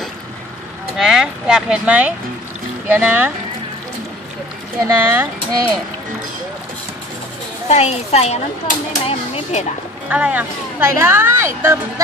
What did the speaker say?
นะอยากเห็นไหม เดี๋ยวนะ เดี๋ยวนะนี่ ใส่อันนั้นเพิ่มได้ไหมมันไม่เผ็ดอ่ะ อะไรอ่ะ ใส่ได้เติม